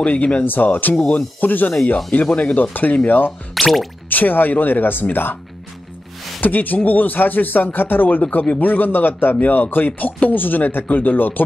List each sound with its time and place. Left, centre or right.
0.0 s speech: left
0.5 s speech: left
3.1 s speech: left
3.6 s speech: centre
4.1 s speech: left
6.4 s speech: left
8.2 s speech: left